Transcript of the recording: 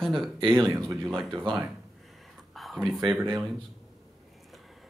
Kind of aliens would you like to find? Do you have any favorite aliens?